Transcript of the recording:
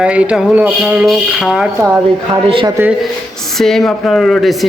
এটা হলো আপনার হলো খাট, আর এই খাটের সাথে সেম আপনার হলো ড্রেসিং।